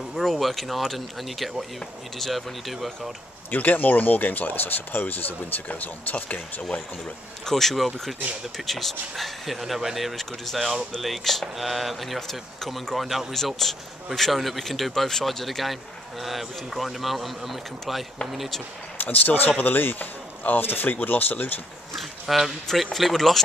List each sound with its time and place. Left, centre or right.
0.1 s speech: centre
3.4 s speech: left
7.4 s speech: centre
10.1 s speech: centre
12.2 s speech: centre
15.4 s speech: centre
18.9 s speech: left
21.9 s speech: centre